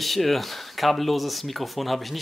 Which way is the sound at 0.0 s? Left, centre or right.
Centre.